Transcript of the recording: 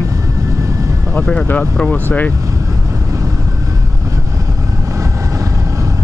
Fala a verdade pra vocês.